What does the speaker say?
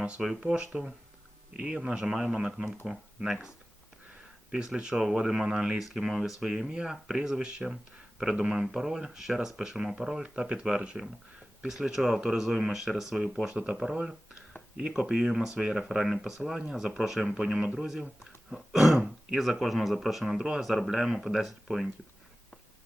Свою пошту і нажимаємо на кнопку Next. Після чого вводимо на англійській мові своє ім'я, прізвище, придумуємо пароль, ще раз пишемо пароль та підтверджуємо. Після чого авторизуємо через свою пошту та пароль і копіюємо своє реферальне посилання, запрошуємо по ньому друзів і за кожного запрошеного друга заробляємо по 10 поінтів.